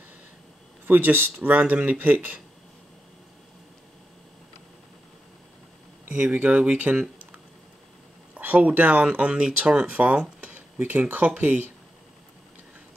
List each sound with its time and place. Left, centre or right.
0.8 s speech: right
6.0 s speech: right
8.4 s speech: right